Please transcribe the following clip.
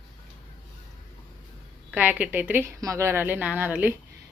ಕಾಯಕಿಟ್ಟೈತ್ರಿ ಮಗಳರಲ್ಲಿ ನಾನಾರಲ್ಲಿ.